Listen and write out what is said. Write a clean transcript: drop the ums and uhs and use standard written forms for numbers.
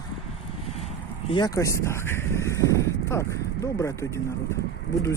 Якось так. Так, добре тоді, народ. Буду.